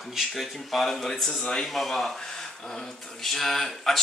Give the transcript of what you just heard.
Knížka je tím pádem velice zajímavá, takže ať